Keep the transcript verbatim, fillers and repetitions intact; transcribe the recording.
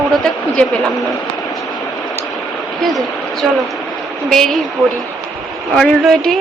তাড়াহুড়োতে খুঁজে পেলাম না। ঠিক আছে, চলো বেরিয়ে পড়ি। অলরেডি।